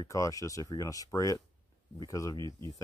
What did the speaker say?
Cautious if you're going to spray it because of you think.